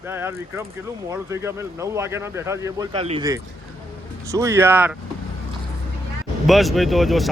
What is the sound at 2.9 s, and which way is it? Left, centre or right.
Speech, right.